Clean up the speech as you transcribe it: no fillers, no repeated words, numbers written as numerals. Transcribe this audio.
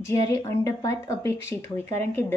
જ્યારે અંડપાત અપેક્ષિત હોય, કારણ કે.